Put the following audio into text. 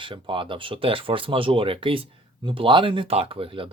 Падав, що теж форс-мажор якийсь, ну, плани не так виглядають.